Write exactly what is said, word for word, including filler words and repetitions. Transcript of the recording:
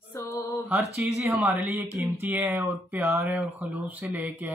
सो हर चीज़ ही हमारे लिए कीमती है और प्यार है और खलूस से लेके।